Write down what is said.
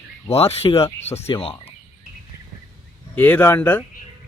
വാർഷിക സസ്യമാണ്. ഏതാണ്ട്